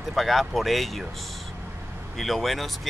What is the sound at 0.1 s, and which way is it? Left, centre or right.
Speech, centre.